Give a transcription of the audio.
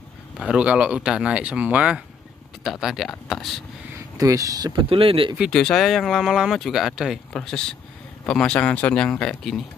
Baru kalau udah naik semua ditata di atas. Itu sebetulnya di video saya yang lama-lama juga ada ya proses pemasangan sound yang kayak gini.